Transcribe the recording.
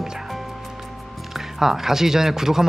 가시기 전에 구독 한번.